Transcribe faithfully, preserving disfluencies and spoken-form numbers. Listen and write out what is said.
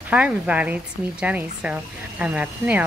Hi everybody, it's me, Jenny. So I'm at the nail